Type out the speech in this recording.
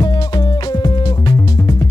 Oh, oh, oh.